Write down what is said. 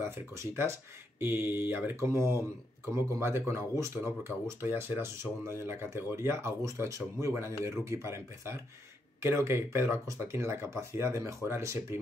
Hacer cositas y a ver cómo combate con Augusto, ¿no? Porque Augusto ya será su segundo año en la categoría. Augusto ha hecho muy buen año de rookie para empezar. Creo que Pedro Acosta tiene la capacidad de mejorar ese primer